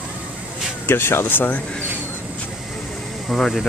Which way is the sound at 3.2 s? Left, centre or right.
Centre.